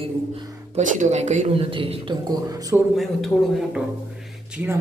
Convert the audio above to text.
પછી તો કાંઈ કર્યું નથી. તો હું કહું શોરૂમ આવ્યો થોડો મોટો ઝીણા.